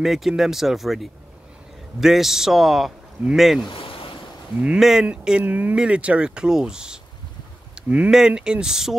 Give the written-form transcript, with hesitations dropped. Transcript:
Making themselves ready, they saw men in military clothes, men in